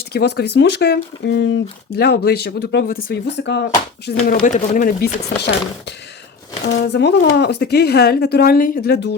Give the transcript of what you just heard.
Такі воскові смужки для обличчя. Буду пробувати свої вусика, щось з ними робити, бо вони мене бісять страшенно. Замовила ось такий гель натуральний для душу.